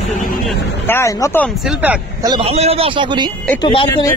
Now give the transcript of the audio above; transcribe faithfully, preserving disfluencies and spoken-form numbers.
তাই নতুন সিলপ্যাক, তাহলে ভালোই হবে আশা করি। একটু বার করে।